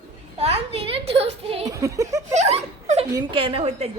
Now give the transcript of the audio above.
1 0 2 3. In কেনে হইতে?